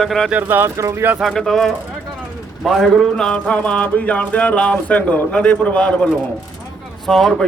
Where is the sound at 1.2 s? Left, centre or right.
Centre.